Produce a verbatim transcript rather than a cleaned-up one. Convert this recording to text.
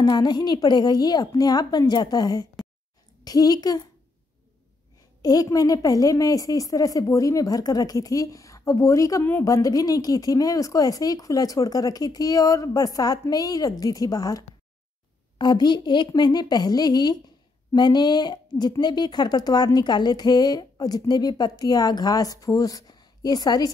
बनाना ही नहीं पड़ेगा, ये अपने आप बन जाता है। ठीक एक महीने पहले मैं इसे इस तरह से बोरी में भर कर रखी थी और बोरी का मुंह बंद भी नहीं की थी, मैं उसको ऐसे ही खुला छोड़ कर रखी थी और बरसात में ही रख दी थी बाहर। अभी एक महीने पहले ही मैंने जितने भी खरपतवार निकाले थे और जितने भी पत्तियां, घास फूस, ये सारी।